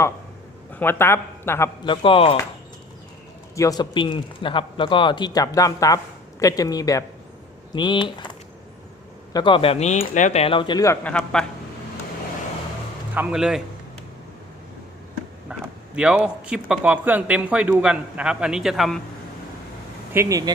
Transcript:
หัวตับนะครับ แล้วก็ เกลียวสปริงนะครับ แล้วก็ที่จับด้ามตับก็จะมีแบบ นี้ แล้วก็แบบนี้แล้วแต่เราจะเลือกนะครับไป ทำกันเลย นะครับ เดี๋ยวคลิปประกอบเครื่องเต็มค่อยดูกันนะครับ อันนี้จะทำ เทคนิคใน